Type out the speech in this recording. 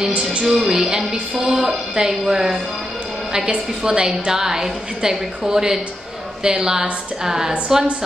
Into jewelry, and before they were, I guess before they died, they recorded their last swan song.